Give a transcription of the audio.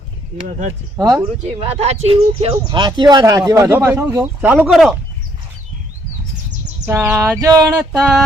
એ વાત સાચી. હા. ગુરુજી, વાત સાચી, હું કેવું? સાચી વાત, સાચી વાત હો ભાઈ. પાછું કેવું? ચાલુ કરો. સાજણ.